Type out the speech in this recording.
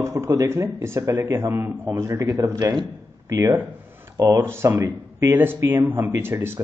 Output को देख लें इससे पहले कि हम होमोजेनिटी की तरफ जाएं। क्लियर। और समरी PLSPM हम पीछे डिस्कस।